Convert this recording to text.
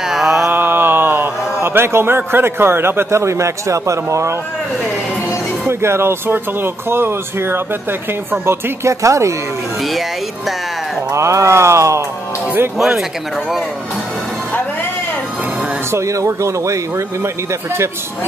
Oh, a Bancomer credit card. I'll bet that'll be maxed out by tomorrow. We got all sorts of little clothes here. I'll bet that came from Boutique Yakari. Tía Ita. Wow. Big money. Que me robó. So, you know, we're going away. We might need that for tips.